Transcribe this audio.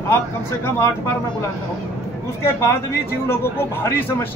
आप कम से कम 8 बार मैं बुलाता हूँ, उसके बाद भी जिन लोगों को भारी समस्या।